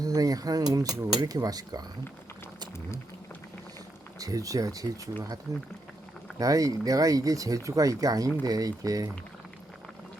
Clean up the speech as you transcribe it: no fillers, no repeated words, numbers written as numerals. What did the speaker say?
선생이 하는 음식은 왜 이렇게 맛있까? 응? 제주야, 제주. 하여튼 내가 이게 제주가 이게 아닌데 이게.